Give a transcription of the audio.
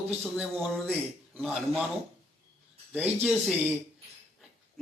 లోపిస్తుందేమో అన్నది నా అనుమానం. దయచేసి.